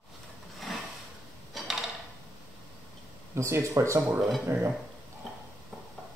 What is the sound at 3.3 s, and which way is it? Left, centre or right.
Speech, right.